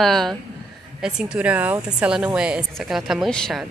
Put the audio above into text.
É cintura alta, se ela não é. Só que ela tá manchada.